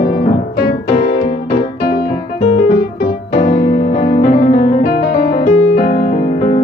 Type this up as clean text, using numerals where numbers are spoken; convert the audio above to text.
(no speech)